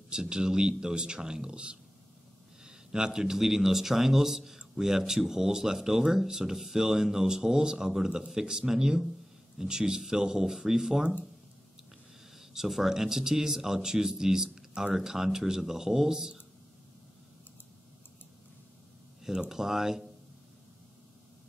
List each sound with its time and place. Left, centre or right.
0.1 s speech: centre
12.4 s speech: centre
19.5 s speech: centre